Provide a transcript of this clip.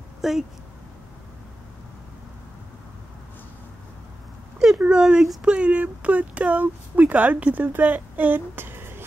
Like, I don't know how to explain it, but we got him to the vet and